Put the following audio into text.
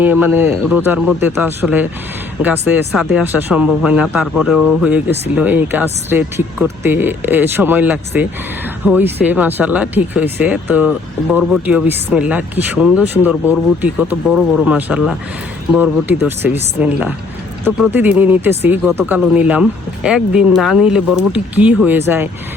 মানে রোজার মধ্যে তো আসলে গাছে ছাদে আসা সম্ভব হয় না, তারপরেও হয়ে গেছিল। এই গাছরে ঠিক করতে সময় লাগছে, হয়েছে মাশাল্লাহ, ঠিক হয়েছে। তো বরবটিও বিসমিল্লাহ, কি সুন্দর সুন্দর বরবটি, কত বড় বড় মাশাল্লাহ বরবটি ধরছে বিসমিল্লাহ। তো প্রতিদিনই নিতেছি, গতকালও নিলাম। একদিন না নিলে বরবটি কি হয়ে যায়।